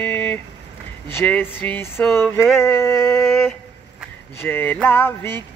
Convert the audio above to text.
Je suis sauvé, j'ai la victoire.